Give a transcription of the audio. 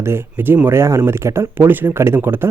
விஜய் முறையாக அனுமதி கேட்டால் போலீசிடம் கடிதம் கொடுத்தால்.